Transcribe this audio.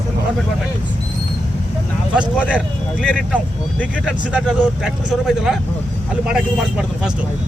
One minute, one minute. First go there, clear it. ನಾವು dig it and see that. ಅದು tractor showroom ಐತಲ್ಲ, ಅಲ್ಲಿ ಮಾಡಕ್ಕೆ ಇದು ಮಾಡಿಸ್ಬಾರ್ದು ಫಸ್ಟ್.